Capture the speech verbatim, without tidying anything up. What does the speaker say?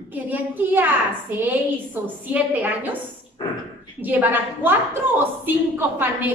Que de aquí a seis o siete años llevará cuatro o cinco fanecos.